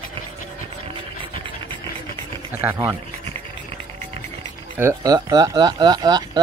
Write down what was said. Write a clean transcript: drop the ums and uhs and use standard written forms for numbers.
อากาศร้อน